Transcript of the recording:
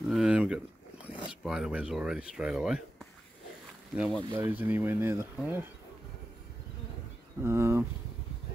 And we've got spider webs already straight away. You don't want those anywhere near the hive.